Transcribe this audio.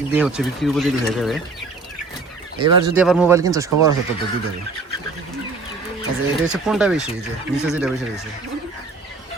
দিয়ে হচ্ছে বিক্রির উপযোগী হয়ে যাবে। এবার যদি আবার মোবাইল কিনছো, খবর আছে তোদের দুইটারে। আচ্ছা, এটা হচ্ছে কোনটা বেশি? এই যে নিচে যেটা বেশি রয়েছে।